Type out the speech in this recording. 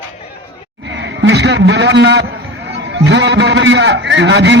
Mister Bolon Nath, Jewel Barbhuiya, Nazim.